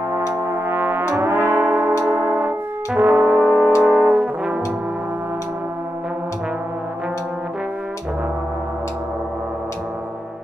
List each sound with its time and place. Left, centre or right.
0.5 s brass instrument: right
1.1 s music: right
3.0 s brass instrument: right
3.4 s music: left
3.8 s brass instrument: right